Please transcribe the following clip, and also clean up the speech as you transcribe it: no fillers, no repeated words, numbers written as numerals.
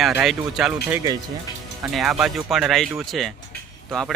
રાઈડું ચાલુ થઈ ગઈ છે અને આ બાજુ પણ રાઈડું છે. તો આપણે.